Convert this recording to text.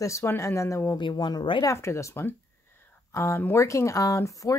This one, and then there will be one right after this one. I'm working on 4